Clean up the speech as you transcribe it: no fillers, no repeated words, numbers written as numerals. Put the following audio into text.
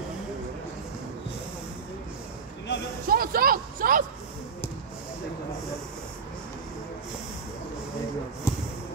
Sol, sol, sol.